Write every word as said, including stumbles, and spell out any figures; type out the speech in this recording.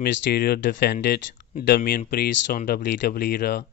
Mysterio defended Damian Priest on W W E Raw.